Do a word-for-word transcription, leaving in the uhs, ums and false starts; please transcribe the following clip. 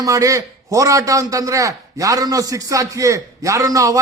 ಮಾಡಿ. ಹೋರಾಟ ಅಂತಂದ್ರೆ ಯಾರನ್ನೋ ಸಿಕ್ಸಾಕಿ, ಯಾರನ್ನೋ.